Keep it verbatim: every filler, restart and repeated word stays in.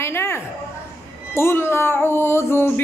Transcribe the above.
না? কুল আউযু।